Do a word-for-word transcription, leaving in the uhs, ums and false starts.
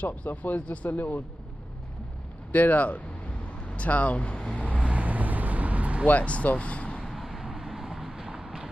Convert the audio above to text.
Shops. I thought it's just a little dead out town. White stuff.